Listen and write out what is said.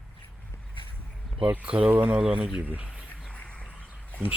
Park karavan alanı gibi. Kum.